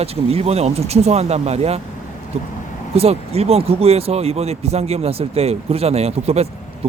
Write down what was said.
지금 일본에 엄청 충성한단 말이야. 그래서 일본 극우에서 이번에 비상계엄 났을 때 그러잖아요. 독도.